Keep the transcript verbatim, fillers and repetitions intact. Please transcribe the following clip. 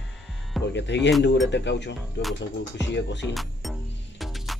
Porque está bien duro este caucho. Tuve que usar un cuchillo de cocina.